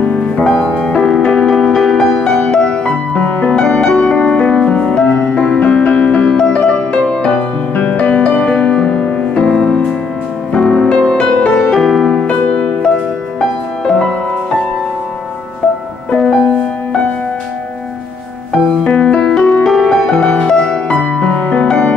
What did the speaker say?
(no speech)